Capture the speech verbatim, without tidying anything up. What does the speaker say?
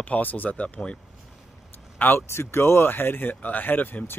Apostles at that point, out to go ahead, ahead of him to